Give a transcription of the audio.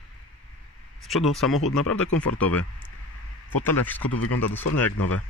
Z przodu samochód naprawdę komfortowy. Fotele, wszystko tu wygląda dosłownie jak nowe.